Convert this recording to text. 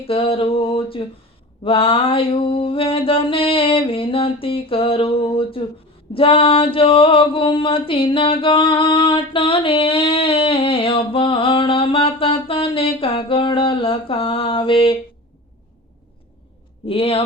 કરું છું, વાયુ વેદને વિનંતી કરું છું. જાજો ગુમતી ન ગાંઠ રે, અભણ માતા તને કાગળ લખાવે. એ.